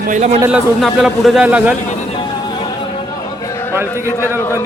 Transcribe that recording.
महिला मंडळाला सोडून आपल्याला पुढे जायला लागेल. पालखी घेतली त्या लोकांनी.